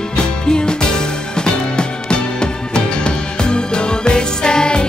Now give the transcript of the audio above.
Più. Tu dove sei?